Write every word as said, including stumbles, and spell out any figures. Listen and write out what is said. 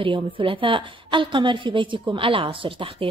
يوم الثلاثاء القمر في بيتكم العاشر، تحقيق.